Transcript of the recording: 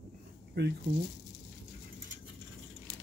Pretty cool.